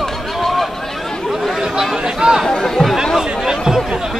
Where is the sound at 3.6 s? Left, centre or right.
Centre.